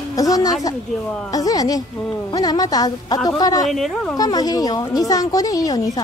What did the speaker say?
そんなさ、あ、そうやね。ほなまた後からかまへんよ。2、3個でいいよ、2、3。